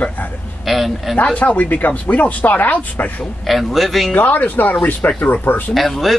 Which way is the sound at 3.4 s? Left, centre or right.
Centre.